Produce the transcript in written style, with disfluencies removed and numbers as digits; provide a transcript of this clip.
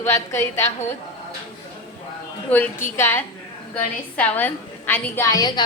सुरुवात करीत आहोत. ढोलकीकार गणेश सावंत आणि गायक.